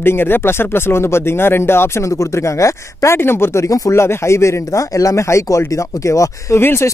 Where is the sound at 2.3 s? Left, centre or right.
Left.